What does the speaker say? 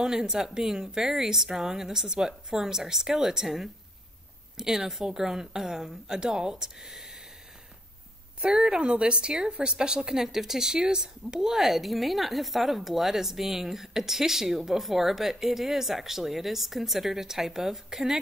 Ends up being very strong, and this is what forms our skeleton in a full-grown adult. Third on the list here for special connective tissues, blood. You may not have thought of blood as being a tissue before, but it is actually. It is considered a type of connective.